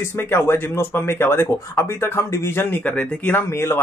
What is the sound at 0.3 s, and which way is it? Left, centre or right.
Speech, left.